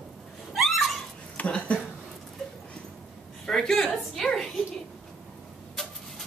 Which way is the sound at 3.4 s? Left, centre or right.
Centre.